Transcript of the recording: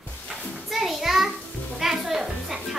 这里呢，我刚才说有雨伞套。